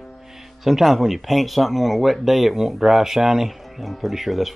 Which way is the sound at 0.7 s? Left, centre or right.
Centre.